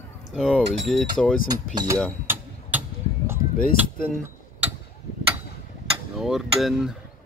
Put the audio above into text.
So, wie geht's unserem Pier? Westen, Norden.